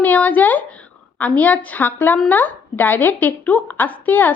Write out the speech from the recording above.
নেওয়া যায়। আমি আর ছাঁকলাম না, ডাইরেক্ট একটু আস্তে।